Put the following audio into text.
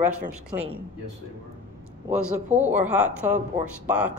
Restrooms clean? Yes, they were. Was the pool or hot tub or spa